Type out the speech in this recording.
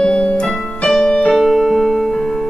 (no speech)